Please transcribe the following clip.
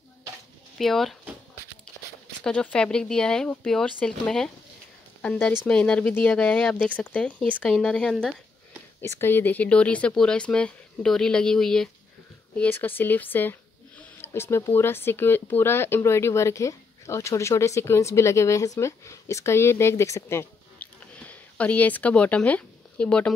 Pure इसका जो fabric दिया है वो प्योर सिल्क में है। अंदर इसमें इनर भी दिया गया है, आप देख सकते हैं। ये इसका इनर है अंदर। इसका ये देखिए डोरी से पूरा इसमें डोरी लगी हुई है। ये इसका स्लीव्स है, इसमें पूरा एम्ब्रॉयडरी वर्क है और छोटे छोटे सीक्वेंस भी लगे हुए हैं इसमें। इसका ये नेक देख सकते हैं और ये इसका बॉटम है। ये बॉटम।